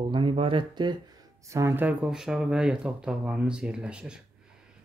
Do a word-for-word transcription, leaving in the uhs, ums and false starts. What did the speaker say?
Holdan ibarətdir. Sanitar qovşağı və yataq otaqlarımız yerləşir.